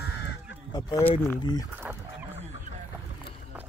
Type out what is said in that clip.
Apa eningei.